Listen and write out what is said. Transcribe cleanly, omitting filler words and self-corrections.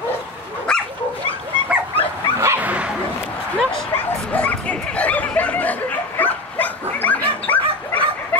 Marche.